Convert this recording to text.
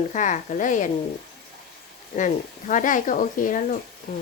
ค่ะ ก็เลยอัน นั่นพอได้ก็โอเคแล้วลูก